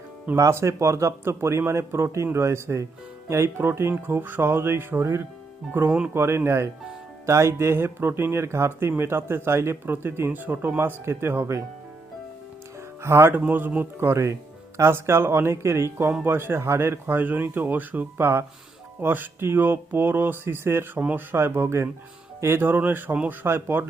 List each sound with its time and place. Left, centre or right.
0.3 s speech: right
13.0 s speech: right
13.5 s speech: right
14.1 s speech: right